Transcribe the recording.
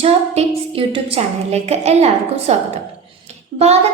Job tips YouTube ചാനലിലേക്ക് എല്ലാവർക്കും സ്വാഗതം. ഭാരത്.